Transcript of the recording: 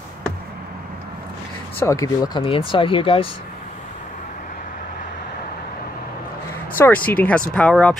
So I'll give you a look on the inside here, guys. So our seating has some power options.